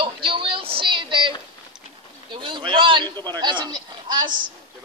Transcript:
You will see they will run as.